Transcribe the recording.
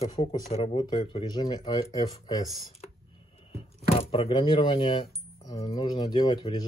Автофокуса работает в режиме IFS. А программирование нужно делать в режиме.